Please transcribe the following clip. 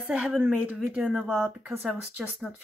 I haven't made a video in a while because I was just not